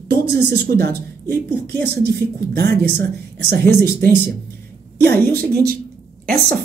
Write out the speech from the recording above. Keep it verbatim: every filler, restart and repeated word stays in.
Todos esses cuidados. E aí, por que essa dificuldade, essa, essa resistência? E aí é o seguinte, essa